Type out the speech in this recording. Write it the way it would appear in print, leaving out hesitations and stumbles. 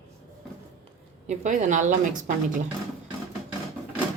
இப்போ இதை நல்லா மிக்ஸ் பண்ணிக்கலாம்.